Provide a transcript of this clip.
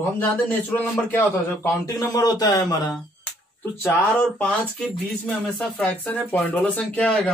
तो हम जानते हैं नेचुरल नंबर क्या होता है, जो काउंटिंग नंबर होता है हमारा। तो 4 और 5 के बीच में हमेशा फ्रैक्शन या पॉइंट वाला संख्या आएगा।